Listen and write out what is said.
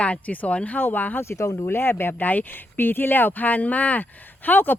าสสิสอนเฮาว่าเฮาสิต้องดูแลแบบใด ปีที่แล้วผ่านมาเฮาก็